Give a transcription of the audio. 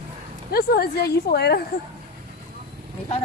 那是何洁衣服来的。你看。